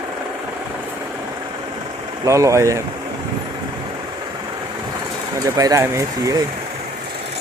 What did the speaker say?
ล้อลอยเลยครับ มันจะไปได้ไหมสีเอ้ย